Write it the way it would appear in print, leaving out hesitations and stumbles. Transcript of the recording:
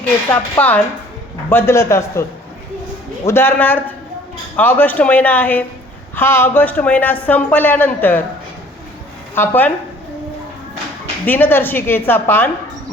दिनदर्शिकेचा पान बदलत असतो. उदाहरणार्थ ऑगस्ट महिना आहे. हा ऑगस्ट महिना संपल्यानंतर आपण दिनदर्शिकेचा पान.